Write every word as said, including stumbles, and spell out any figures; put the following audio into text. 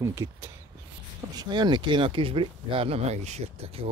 Itt. Most már jönni kéne a kis bri... Ja, nem, meg is jöttek, jó.